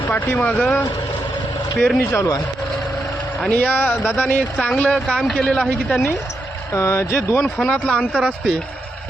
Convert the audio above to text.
पाठीमागं पेरणी चालू आहे आणि या दादाने एक चांगलं काम केलेलं आहे की त्यांनी जे दोन फणातलं अंतर असते.